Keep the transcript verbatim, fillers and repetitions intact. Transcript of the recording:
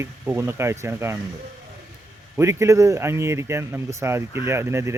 പോകുന്ന കാഴ്ചയാണ് കാണുന്നത്. ഒരിക്കലും ഇത് അംഗീകരിക്കാൻ നമുക്ക് സാധിക്കില്ല. അതിനെതിരെ.